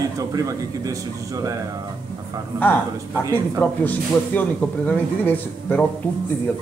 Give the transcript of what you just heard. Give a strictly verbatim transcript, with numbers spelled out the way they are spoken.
Prima che chiudesse Gisolea a fare una piccola esperienza. ah, Ah, quindi proprio situazioni completamente diverse, però tutte di